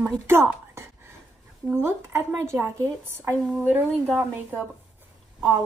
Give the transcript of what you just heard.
My God. Look at my jackets. I literally got makeup all